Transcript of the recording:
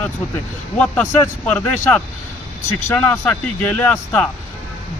होते व तसेच परदेशात शिक्षणासाठी गेले असता.